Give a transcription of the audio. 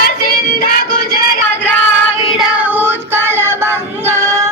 Sindh Gujarat Dravid Utkal Bang.